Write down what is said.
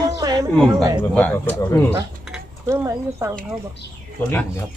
เมืองใหม่มันอยู่ทางไหน เรื่องใหม่อยู่ฝั่งเขาบอก ตัวลิงครับ